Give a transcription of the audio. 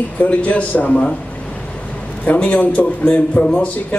Kerjasama kami untuk mempromosikan.